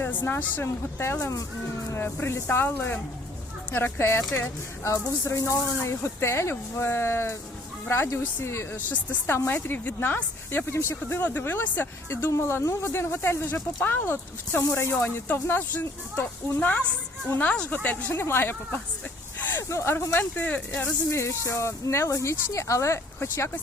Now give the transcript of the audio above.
З нашим готелем прилітали ракети, був зруйнований готель в радіусі 600 метрів від нас. Я потім ще ходила, дивилася і думала, ну в один готель вже попало в цьому районі, то у наш готель вже не має попасти. Ну, аргументи, я розумію, що нелогічні, але хоч якось.